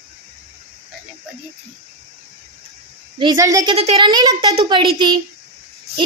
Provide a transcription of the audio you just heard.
मैंने पढ़ी थी। रिजल्ट देख के तो तेरा नहीं लगता तू पढ़ी थी।